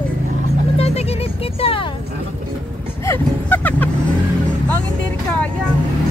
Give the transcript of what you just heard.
Ano tatagilid kita? Bangin diri kaya.